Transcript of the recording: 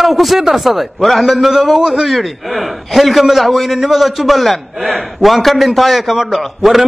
Ku sii darsaday. War Axmed Madoobe wuxuu yidhi xilka madaxweynenimada Jubbaland waan ka dhintaaye kama dhaco.